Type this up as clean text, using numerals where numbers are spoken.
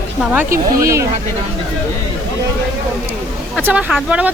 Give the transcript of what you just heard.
বাবা কি ভিড়। আচ্ছা, আমার হাত বরাবর।